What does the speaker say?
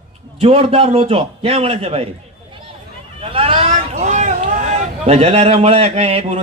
જોરદાર લોચો. ક્યાં મળે છે ભાઈ? ભાઈ જલારામ મળે, કઈ આપ્યું.